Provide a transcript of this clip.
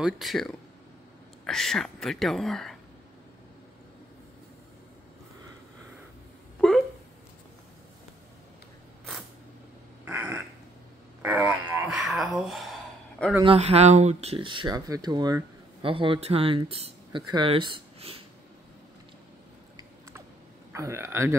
To shut the door. I don't know how to shut the door a whole times because I